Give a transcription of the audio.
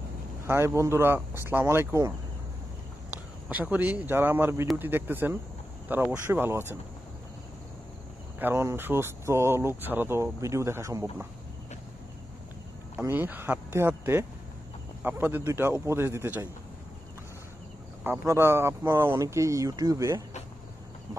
High বন্ধুরা, আসসালামু আলাইকুম। আশা করি যারা আমার ভিডিওটি দেখতেছেন তারা অবশ্যই ভালো আছেন, কারণ সুস্থ লোক ছাড়া তো ভিডিও দেখা সম্ভব না। আমি হাঁটতে হাঁটতে আপনাদের দুইটা উপদেশ দিতে চাই। আপনারা অনেকেই ইউটিউবে